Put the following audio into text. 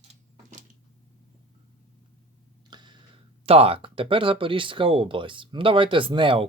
Так, тепер Запорізька область. Ну, давайте з.